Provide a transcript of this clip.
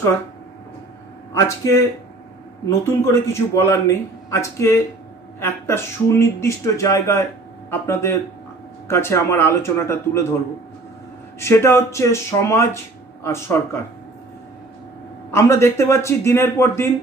নমস্কার। আজকে নতুন করে কিছু বলার নেই। আজকে একটা সুনির্দিষ্ট জায়গায় আপনাদের কাছে আমার আলোচনাটা তুলে ধরব, সেটা হচ্ছে সমাজ আর সরকার। আমরা দেখতে পাচ্ছি দিনের পর দিন।